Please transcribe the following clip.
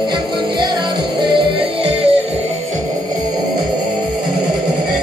And forget all the hate.